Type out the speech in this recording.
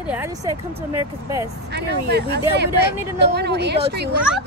I just said come to America's Best. I know, Period. We don't need to know who we go to.